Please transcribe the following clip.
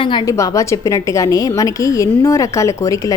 అండి బాబా చెప్పినట్టుగానే మనకి ఎన్నో రకాల కోరికలు.